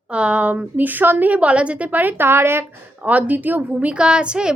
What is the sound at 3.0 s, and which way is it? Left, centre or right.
A woman's voice, right.